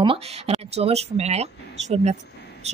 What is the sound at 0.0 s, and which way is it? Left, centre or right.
Speech, right.